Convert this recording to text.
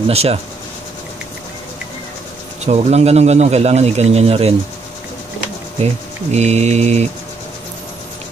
Na siya. So, wag lang ganun-ganun, kailangan i-ganyan nyo rin. Okay?